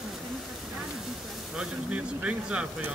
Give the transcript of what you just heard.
Wou je neet de vingers aaf, Jan?